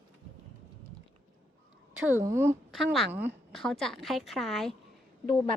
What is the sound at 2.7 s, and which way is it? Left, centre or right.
A woman's voice, centre.